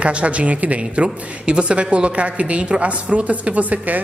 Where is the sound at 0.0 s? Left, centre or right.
Right.